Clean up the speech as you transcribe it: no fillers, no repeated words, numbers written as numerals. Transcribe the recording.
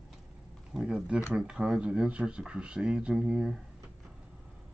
We got different kinds of inserts, the Crusades in here.